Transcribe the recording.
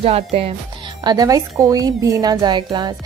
जाते हैं, अदरवाइज कोई भी ना जाए क्लास।